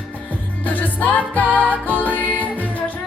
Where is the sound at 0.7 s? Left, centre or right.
Left.